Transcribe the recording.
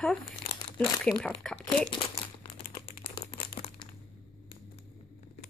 Puff, not cream puff, cupcake.